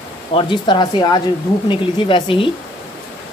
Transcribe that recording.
और जिस तरह से आज धूप निकली थी वैसे ही।